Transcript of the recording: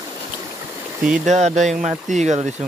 Tidak ada yang mati kalau di sungai.